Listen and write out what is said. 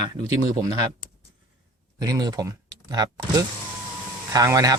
ดูที่มือผมนะครับ ดูที่มือผมนะครับปึ๊บ ค้างไว้นะครับ